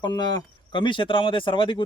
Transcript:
आपण कमी क्षेत्रामध्ये सर्वाधिक.